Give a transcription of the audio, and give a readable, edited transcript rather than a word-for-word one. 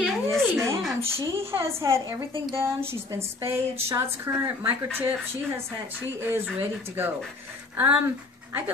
Yes, ma'am. She has had everything done. She's been spayed, shots current, microchip. She is ready to go. I